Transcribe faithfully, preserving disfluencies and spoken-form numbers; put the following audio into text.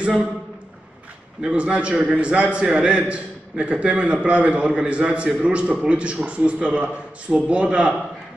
Nego znači organizacija, red, neka temeljna pravila organizacije društva, političkog sustava, sloboda.